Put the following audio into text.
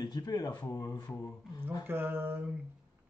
Équipé là, faut. Donc,